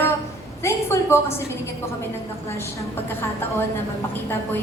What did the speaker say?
Thankful po kasi binigyan po kami ng The Clash ng pagkakataon na mapakita po.